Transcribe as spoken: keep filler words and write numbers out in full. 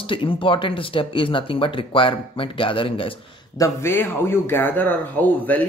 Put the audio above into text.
Important step is nothing but requirement gathering, guys. The way how you gather or how well